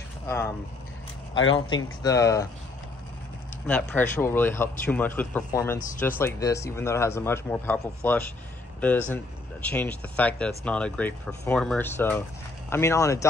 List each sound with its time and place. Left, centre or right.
1.3 s speech: left
2.0 s a man's voice: centre
3.6 s a man's voice: centre